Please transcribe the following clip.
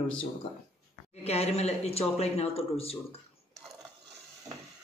ഒഴിച്ചു കൊടുക്കാം. കാരമൽ ഈ ചോക്ലേറ്റിനകത്തോട്ട് ഒഴിച്ചു കൊടുക്കാം.